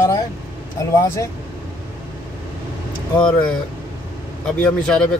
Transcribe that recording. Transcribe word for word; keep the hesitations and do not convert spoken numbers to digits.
आ रहा है अलवा से और अभी हम इशारे पे।